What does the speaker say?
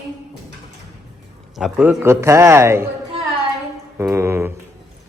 আপু কোথায়? কোথায়? হুম।